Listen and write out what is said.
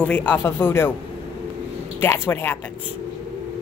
Movie off of Vudu. That's what happens.